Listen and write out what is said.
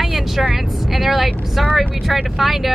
insurance, and they're like, sorry, we tried to find